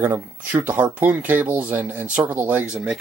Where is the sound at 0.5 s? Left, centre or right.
Right.